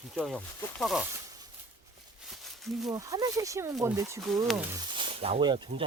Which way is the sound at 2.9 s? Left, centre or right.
Centre.